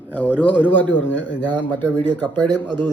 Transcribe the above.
ഒരു പാർട്ടി പറഞ്ഞ് ഞാൻ മറ്റേ വീഡിയോ കപ്പയുടെയും അതും.